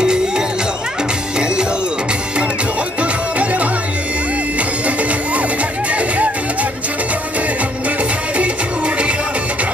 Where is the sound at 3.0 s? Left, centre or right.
Right.